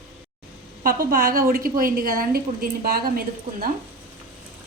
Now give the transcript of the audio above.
పప్పు బాగా ఉడికిపోయింది కదండి. ఇప్పుడు దీన్ని బాగా మెదుపుకుందాం.